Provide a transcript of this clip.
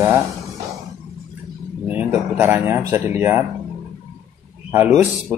Ini untuk putarannya bisa dilihat halus.